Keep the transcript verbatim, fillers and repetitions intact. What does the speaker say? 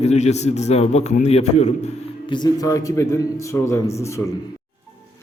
Ücretsiz yıldızname bakımını yapıyorum. Bizi takip edin, sorularınızı sorun.